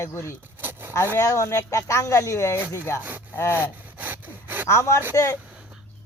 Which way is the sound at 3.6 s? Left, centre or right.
Right.